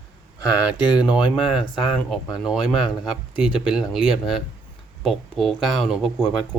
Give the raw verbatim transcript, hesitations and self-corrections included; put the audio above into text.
หาเจอน้อยมากสร้างออกมาน้อยมากนะครับ ที่จะเป็นหลังเรียบนะฮะ ปกโพเก้าหลวงพ่อกลวยวัดโค